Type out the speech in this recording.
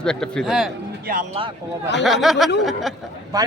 একটা ফ্রি। হ্যাঁ। কি আল্লাহ। আল্লাহ বলু।